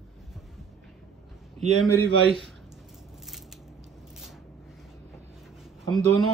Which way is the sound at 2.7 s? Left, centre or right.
Centre.